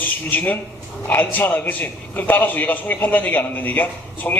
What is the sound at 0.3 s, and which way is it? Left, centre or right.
A man's voice, left.